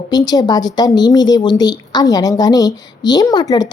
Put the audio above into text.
ఒప్పించే బాధ్యత నీ మీదే ఉంది అని అనగానే ఏం మాట్లాడుతున్నావు?